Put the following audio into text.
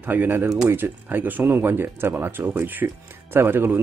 它原来的这个位置，它一个松动关节，再把它折回去，再把这个轮。